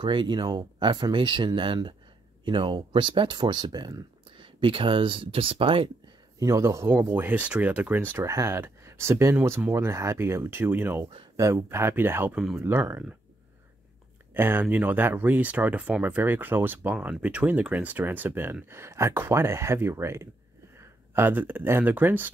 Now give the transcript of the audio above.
great, you know, affirmation and, you know, respect for Sabin. Because despite, you know, the horrible history that the Grinster had, Sabin was more than happy to, you know, happy to help him learn. And, you know, that really started to form a very close bond between the Grinster and Sabin at quite a heavy rate. And the